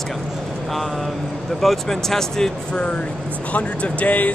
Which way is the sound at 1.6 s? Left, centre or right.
Centre.